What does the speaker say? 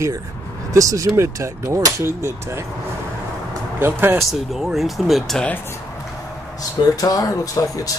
Here. This is your Midtac door. I'll show you the Midtac. Got a pass-through door into the Midtac. Spare tire looks like it's